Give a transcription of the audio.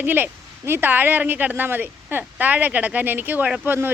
എങ്കിലേ നീ താഴെ ഇറങ്ങി കിടന്നാൽ മതി. താഴെ കിടക്കാൻ എനിക്ക് കുഴപ്പമൊന്നുമില്ല.